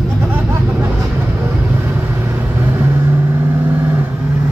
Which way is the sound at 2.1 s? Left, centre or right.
Right.